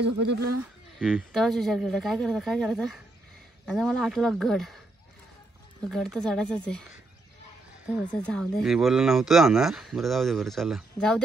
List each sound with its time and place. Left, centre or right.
0.0 s speech: right
0.9 s speech: centre
5.9 s speech: centre
8.1 s speech: centre